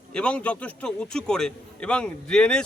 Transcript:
এবং যথেষ্ট উঁচু করে এবং ড্রেনেজ।